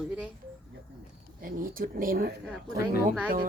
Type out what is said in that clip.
อยู่เด้ อันนี้ชุดเน้น ค่ะผู้ใดงบหลายก็